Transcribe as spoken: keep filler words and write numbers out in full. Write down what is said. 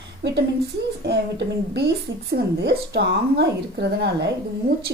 Vitamin C, vitamin B six வந்து ஸ்ட்ராங்காக இருக்கிறதுனால இது மூச்சு.